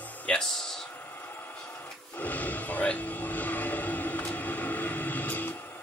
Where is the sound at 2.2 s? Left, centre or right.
Left.